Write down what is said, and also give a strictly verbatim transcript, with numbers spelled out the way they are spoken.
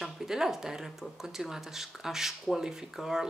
Shampoo dell'Alterra e poi ho continuato a, a squalificarlo.